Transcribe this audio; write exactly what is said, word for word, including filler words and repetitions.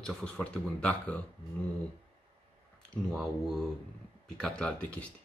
A fost foarte bun dacă nu, nu au picat la alte chestii.